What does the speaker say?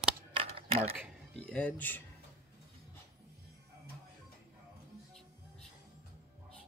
Mark the edge.